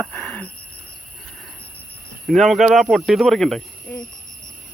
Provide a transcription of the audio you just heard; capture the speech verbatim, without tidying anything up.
ഇനി നമുക്കത് ആ പൊട്ടിയത് പറിക്കണ്ടേ? ഉം.